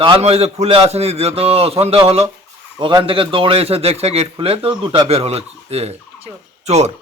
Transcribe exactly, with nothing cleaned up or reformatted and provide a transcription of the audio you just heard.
আলমারিতে খুলে আসেনি, দিয়ে তো সন্দেহ হলো। ওখান থেকে দৌড়ে এসে দেখছে গেট খুলে তো দুটা বের হলো এ চোর।